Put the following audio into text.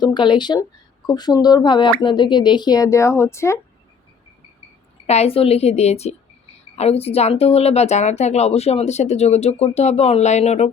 Collection খুব সুন্দরভাবে আপনাদেরকে দেখিয়ে দেওয়া হচ্ছে, প্রাইসও লিখে দিয়েছি। আরও কিছু জানতে হলে বা জানার থাকলে অবশ্যই আমাদের সাথে যোগাযোগ করতে হবে, অনলাইন অর্ডার।